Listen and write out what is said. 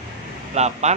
8.